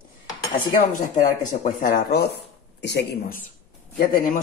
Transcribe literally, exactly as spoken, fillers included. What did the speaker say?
Así que vamos a esperar que se cueza el arroz y seguimos. Ya tenemos.